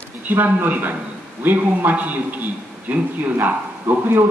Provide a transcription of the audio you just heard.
1番乗り場に上本町行き準急が6両。